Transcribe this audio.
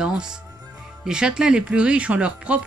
Les châtelains les plus riches ont leur propre